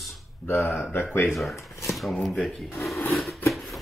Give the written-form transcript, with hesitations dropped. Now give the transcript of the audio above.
Da Quasar. Então vamos ver aqui.